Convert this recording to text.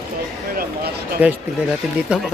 Guys, tignan natin dito.